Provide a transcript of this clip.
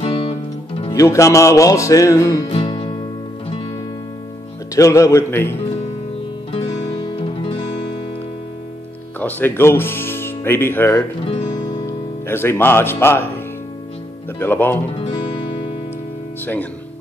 You come a waltzing Matilda with me. 'Cause their ghosts may be heard as they march by the billabong, singing.